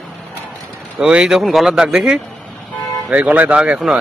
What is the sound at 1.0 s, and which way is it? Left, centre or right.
Speech, centre.